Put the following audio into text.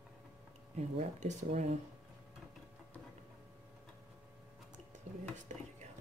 And wrap this around so it'll stay together.